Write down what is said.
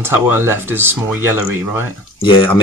Tap water on the left is more yellowy, right? Yeah, I mean.